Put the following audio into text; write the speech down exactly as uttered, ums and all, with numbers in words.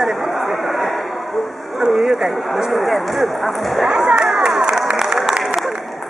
誰もあの、悠々会の。